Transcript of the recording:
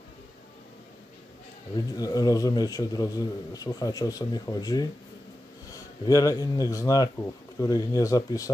Rozumiecie, drodzy słuchacze, o co mi chodzi? Wiele innych znaków, których nie zapisałem.